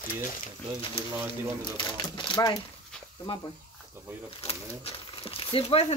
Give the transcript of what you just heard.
Sí es, entonces yo me voy a decir dónde la pongo. Bye. Toma pues. La voy a ir a poner. Sí, pues.